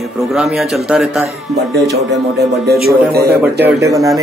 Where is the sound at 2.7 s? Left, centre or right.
Right.